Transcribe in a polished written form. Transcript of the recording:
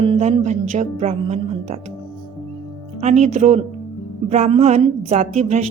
बंधनभंजक ब्राह्मण म्हणतात आणि द्रोण ब्राह्मण जातीभ्रष्ट.